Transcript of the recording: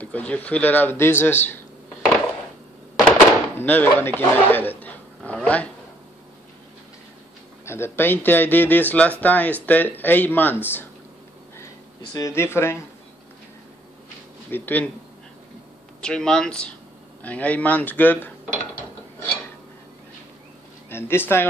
Because you fill it up, this is never gonna give me a headache. All right. And the paint I did this last time is 8 months. You see the difference between 3 months and 8 months good. And this time.